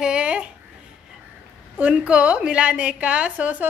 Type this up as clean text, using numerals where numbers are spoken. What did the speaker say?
है उनको मिलाने का। सो।